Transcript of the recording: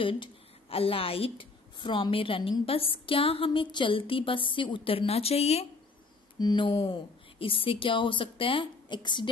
Alight from a running bus? क्या हमें चलती बस से उतरना चाहिए? नो। इससे क्या हो सकता है? एक्सीडेंट।